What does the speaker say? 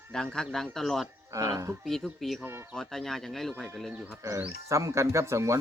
ดังคักดังตลอดตลอดทุกปีทุกปีเขาก็ขอตายาจังไรลูกไผ่กระเลืองอยู่ครับ เออซ้ำกันกับสงวน